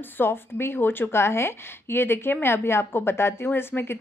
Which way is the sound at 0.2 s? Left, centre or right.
Left.